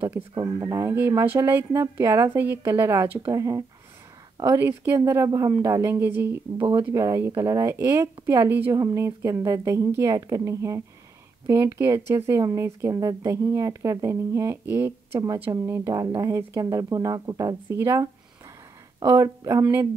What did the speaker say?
तक इसको हम बनाएंगे। माशाल्लाह इतना प्यारा सा ये कलर आ चुका है। और इसके अंदर अब हम डालेंगे जी, बहुत ही प्यारा ये कलर आया। एक प्याली जो हमने इसके अंदर दही की ऐड करनी है, फेंट के अच्छे से हमने इसके अंदर दही ऐड कर देनी है। एक चम्मच हमने डालना है इसके अंदर भुना कुटा ज़ीरा, और हमने।